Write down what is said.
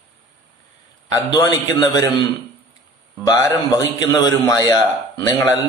അധ്വാനിക്കുന്നവരും ഭാരം വഹിക്കുന്നവരുമായ നിങ്ങളെല്ലാവരും.